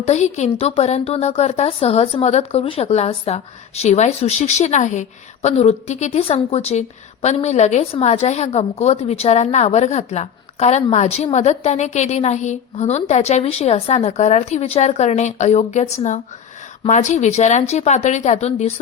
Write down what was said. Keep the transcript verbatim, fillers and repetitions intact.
कोणतंही किंतु परंतु न करता सहज मदत करू शकला असता. शिवाय सुशिक्षित आहे, पण वृत्ती किती संकुचित. पण मी लगेच माझ्या ह्या कमकुवत विचारांना आवर घातला, कारण माझी मदत त्याने केली नाही म्हणून त्याच्याविषयी असा नकारार्थी विचार करणे अयोग्यच ना. माझी विचारांची पातळी त्यातून दिसू.